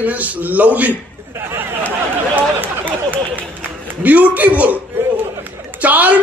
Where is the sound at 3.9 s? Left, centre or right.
Right.